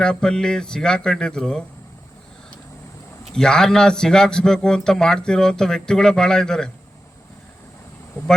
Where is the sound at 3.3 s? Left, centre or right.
Centre.